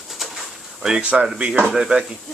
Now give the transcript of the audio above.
Are you excited to be here today, Becky?